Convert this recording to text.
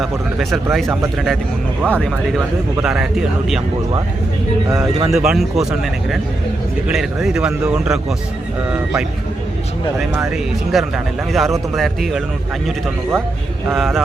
போட்டுருக்க special price 52,300 ரூபா. அதே மாதிரி இது வந்து 36,850 ரூபா. இது வந்து 1 கோஸ்ன்னு நினைக்கிறேன். இது கீழே இருக்கிறது. இது வந்து 1.5 கோஸ் பைப். அதே மாதிரி சிங்கர் எல்லாம் இது 69,590 ரூபா. அதாவது.